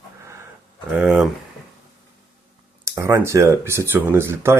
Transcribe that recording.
Гарантія після цього не злітає.